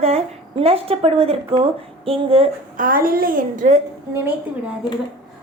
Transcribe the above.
நஷ்டப்படுவதற்கோ இங்கு ஆளில்லை என்று நினைத்து விடாதீர்கள்.